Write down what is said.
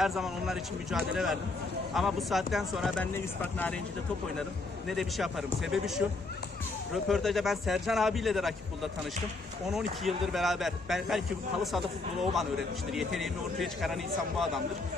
Her zaman onlar için mücadele verdim. Ama bu saatten sonra ben ne Yüzpark Narenci'de top oynarım ne de bir şey yaparım. Sebebi şu. Röportajda ben Sercan abiyle de rakip bulda tanıştım. 10-12 yıldır beraber. Belki halı sahada futbolu o bana öğretmiştir. Yeteneğimi ortaya çıkaran insan bu adamdır.